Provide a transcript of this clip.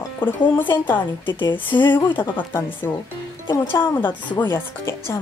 これホームセンターに売っててすごい高かったんですよ。でもチャームだとすごい安くて、チャー